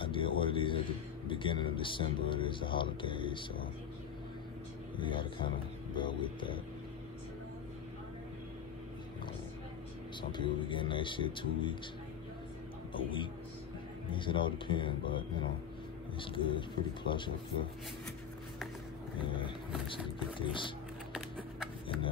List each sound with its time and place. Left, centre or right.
0.0 s a man's voice: centre
4.9 s speech: centre
10.3 s speech: centre
12.9 s speech: centre
19.1 s speech: centre
21.8 s a sound: centre